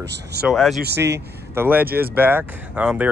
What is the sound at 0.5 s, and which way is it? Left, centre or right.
Speech, centre.